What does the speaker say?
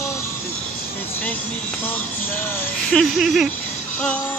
Save me from tonight.